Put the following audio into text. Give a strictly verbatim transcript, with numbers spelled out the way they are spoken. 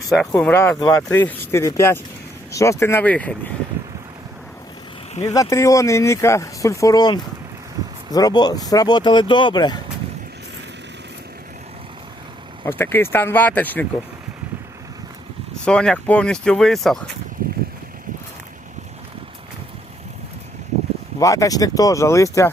Рахуємо. Раз, два, три, чотири, п'ять. Шостий на виході. Ні затріон, ні нікосульфурон сработали добре. Ось такий стан ваточнику. Сонях повністю висох. Ваточник теж, листя.